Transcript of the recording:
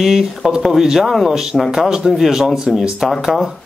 I odpowiedzialność na każdym wierzącym jest taka,